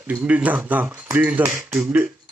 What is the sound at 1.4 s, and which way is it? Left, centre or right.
Speech, right.